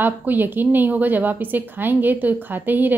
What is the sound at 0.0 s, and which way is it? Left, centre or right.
A woman's voice, right.